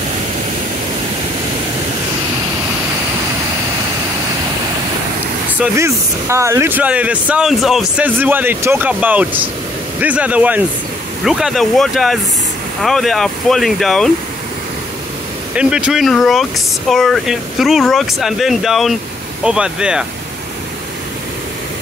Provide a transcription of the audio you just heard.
So these are literally the sounds of Ssezibwa they talk about. These are the ones. Look at the waters, how they are falling down in between rocks or through rocks and then down over there.